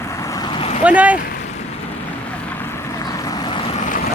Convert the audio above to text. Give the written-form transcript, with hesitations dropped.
อ้วนเอ้ย